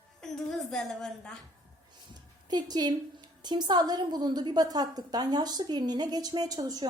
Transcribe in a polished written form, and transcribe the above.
Buzdolabında. Peki, timsahların bulunduğu bir bataklıktan yaşlı bir nine geçmeye çalışıyor.